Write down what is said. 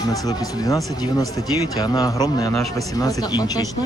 На целый 12,99, и она огромная, она аж 18 инчей.